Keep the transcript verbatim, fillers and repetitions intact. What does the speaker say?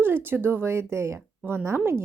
Дуже чудова ідея. Вона мені.